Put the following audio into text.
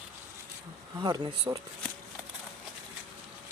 Гарний сорт.